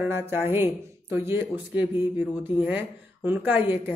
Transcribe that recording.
चाहें तो ये उसके भी विरोधी हैं। उनका ये।